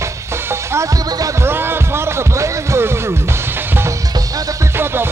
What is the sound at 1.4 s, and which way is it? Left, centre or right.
Music, right.